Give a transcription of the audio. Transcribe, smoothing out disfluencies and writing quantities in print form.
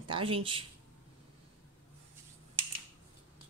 Tá, gente?